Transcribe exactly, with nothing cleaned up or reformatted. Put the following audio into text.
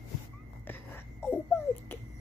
Oh my god.